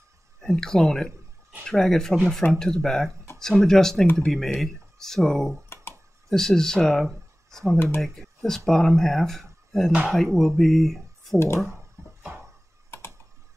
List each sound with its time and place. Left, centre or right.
0.4 s speech: centre
11.3 s speech: left
12.0 s a sound: right